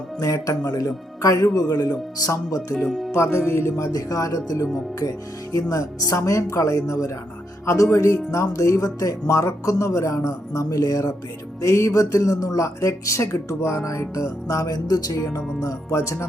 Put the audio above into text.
നേട്ടങ്ങളിലും കഴിവുകളിലും സമ്പത്തിലും പദവിയിലും അധികാരത്തിലുമൊക്കെ ഇന്ന് സമയം കളയുന്നവരാണ്. അതുവഴി നാം ദൈവത്തെ മറക്കുന്നവരാണ് നമ്മിലേറെ പേരും. ദൈവത്തിൽ നിന്നുള്ള രക്ഷ കിട്ടുവാനായിട്ട് നാം എന്തു ചെയ്യണമെന്ന് വചനം